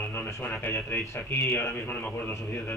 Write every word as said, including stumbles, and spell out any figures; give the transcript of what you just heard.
No me suena que haya trades aquí, ahora mismo no me acuerdo lo suficiente.